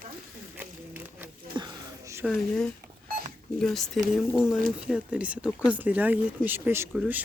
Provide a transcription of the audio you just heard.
Şöyle göstereyim. Bunların fiyatları ise 9 lira 75 kuruş.